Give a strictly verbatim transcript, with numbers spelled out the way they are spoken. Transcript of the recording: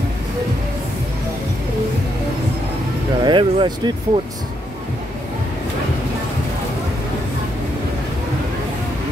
Yeah, everywhere street food.